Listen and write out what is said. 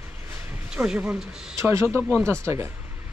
650। 650 টাকা।